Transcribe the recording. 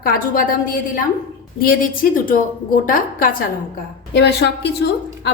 কাজু বাদাম দিয়ে দিলাম। দিয়ে দিচ্ছি দুটো গোটা কাঁচা লঙ্কা। এবার সব কিছু।